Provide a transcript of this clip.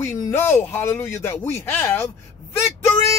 We know, hallelujah, that we have victory.